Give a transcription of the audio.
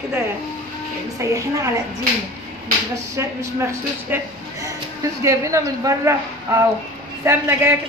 كده مسيحينها على ايدينا، مش مغشوشه، مش جايبينها من بره اهو. سمنه جاية كده.